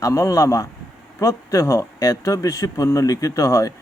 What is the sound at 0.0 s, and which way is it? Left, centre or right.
A man's voice, left.